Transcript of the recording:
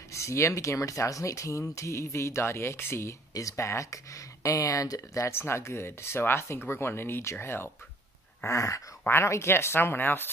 CMB Gamer 2018 TV.exe is back, and that's not good, so I think we're going to need your help. Why don't we get someone else